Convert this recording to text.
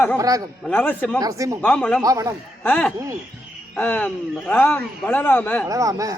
Varaham, Narasimham, Narasimham, வாமனம், வாமனம், Ram, Balarama, Balarama.